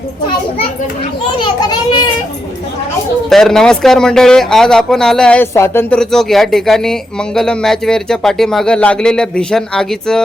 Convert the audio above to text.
तर नमस्कार मंडळी, आज आपण आलो आहे स्वातंत्र्य चौक या ठिकाणी मंगलम मॅचवेअरच्या पाठीमागं लागलेल्या भीषण आगीचं.